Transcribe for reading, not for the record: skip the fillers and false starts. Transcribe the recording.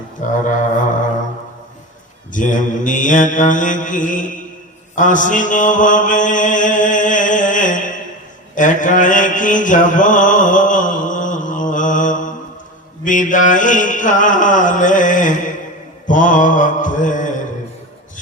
তারা। যেমনি একা একই আসিন ভাবে, একা একই যাব বিদায় কালে পথের।